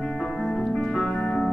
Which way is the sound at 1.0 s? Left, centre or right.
Left.